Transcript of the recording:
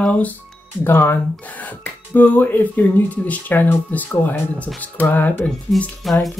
House gone. Boo, if you're new to this channel, please go ahead and subscribe and please like.